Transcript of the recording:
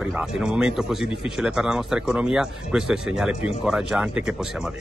Privata. In un momento così difficile per la nostra economia, questo è il segnale più incoraggiante che possiamo avere.